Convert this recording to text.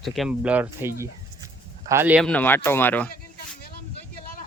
તો કેમ બ્લર થઈ ગઈ? ખાલી એમને માટો મારવા.